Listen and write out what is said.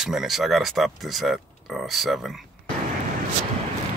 Minutes. I gotta stop this at 7.